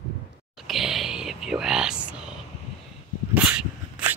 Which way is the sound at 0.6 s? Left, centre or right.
Centre.